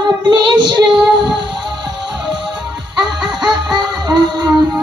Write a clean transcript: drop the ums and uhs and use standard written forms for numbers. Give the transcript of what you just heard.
Miss you.